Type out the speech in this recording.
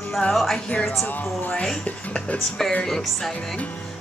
Hello, I hear it's a boy. It's very exciting.